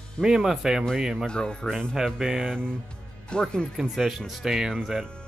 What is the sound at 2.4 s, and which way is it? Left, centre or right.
Speech, left.